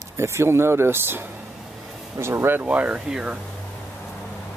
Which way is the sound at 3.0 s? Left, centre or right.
Centre.